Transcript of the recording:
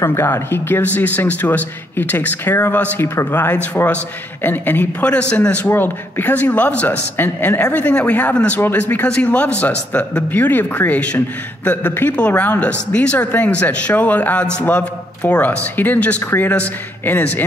From God. He gives these things to us. He takes care of us. He provides for us. And he put us in this world because he loves us. And everything that we have in this world is because he loves us. The beauty of creation, the people around us. These are things that show God's love for us. He didn't just create us in his